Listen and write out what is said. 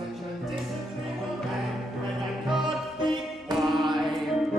Such a disagreeable man, and I can't think why.